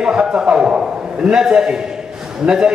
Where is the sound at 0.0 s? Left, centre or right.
Centre.